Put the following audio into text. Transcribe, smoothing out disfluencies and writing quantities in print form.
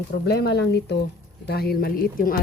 Ang problema lang nito, dahil maliit yung